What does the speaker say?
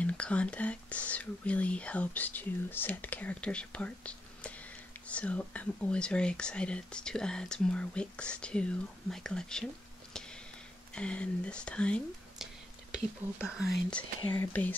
In contacts really helps to set characters apart. So I'm always very excited to add more wigs to my collection. And this time, the people behind Hairbase.